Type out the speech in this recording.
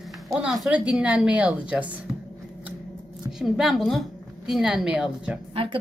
Ondan sonra dinlenmeye alacağız. Şimdi ben bunu dinlenmeye alacağım.